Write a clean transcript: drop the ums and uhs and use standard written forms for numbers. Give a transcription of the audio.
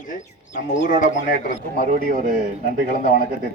நம்ம ஊரோட முன்னேற்றத்துக்கும் மறுபடியும் ஒரு நன்றி கலந்த வணக்கத்தை.